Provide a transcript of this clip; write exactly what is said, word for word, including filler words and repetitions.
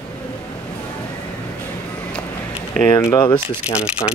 And oh, this is kind of fun.